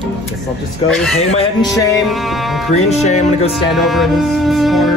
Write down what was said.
Guess I'll just go hang my head in shame. In Korean shame, I'm gonna go stand over in this corner.